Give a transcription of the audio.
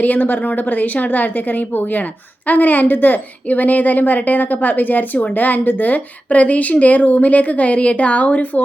എന്ന് പറഞ്ഞുകൊണ്ട് പ്രതീക്ഷ അങ്ങോട്ട് താഴത്തേക്ക് ഇറങ്ങി പോവുകയാണ്. അങ്ങനെ അനിരുദ്ധ് ഇവനേതായാലും വരട്ടെ എന്നൊക്കെ വിചാരിച്ചുകൊണ്ട് അനിരുദ്ധ് പ്രതീഷിന്റെ റൂമിലേക്ക് കയറിയിട്ട് ആ ഒരു